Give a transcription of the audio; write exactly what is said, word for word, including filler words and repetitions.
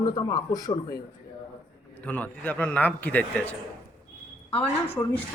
অন্যতম আকর্ষণ হয়ে উঠবে। ধন্যবাদ দিদি। আপনার নাম, কি দায়িত্বে আছেন? আমার নাম শর্মিষ্ঠা।